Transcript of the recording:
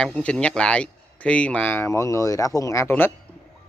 Em cũng xin nhắc lại, khi mà mọi người đã phun Atonic.